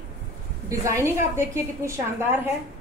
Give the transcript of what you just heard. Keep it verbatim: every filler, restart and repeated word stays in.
Designing आप देखिए कितनी शानदार है।